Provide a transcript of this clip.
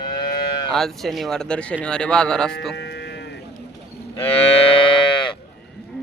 आज शनिवार, दर शनिवारी बाजार असतो.